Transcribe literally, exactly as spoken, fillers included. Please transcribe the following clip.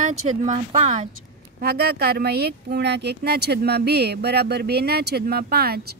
છેદમાં પાંચ ભાગાકારમાં એક પૂર્ણાંક એકના છેદમાં બે બરાબર બેના છેદમાં પાંચ.